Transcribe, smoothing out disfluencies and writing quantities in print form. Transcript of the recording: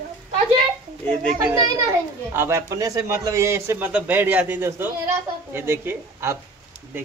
ये देखिए अब अपने से मतलब ये ऐसे मतलब बैठ जाती है दोस्तों। ये देखिए आप।